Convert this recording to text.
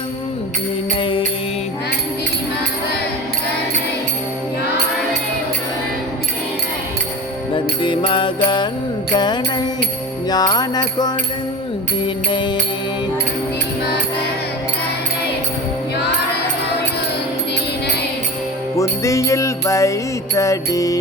கொழுந்தினை. Nandi மகந்தனை Gnana கொழுந்தினை. புந்தியில் வைத்தடி.